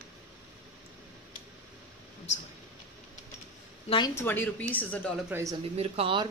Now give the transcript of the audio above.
Sorry, 920 rupees is the dollar price అండి. మీరు car.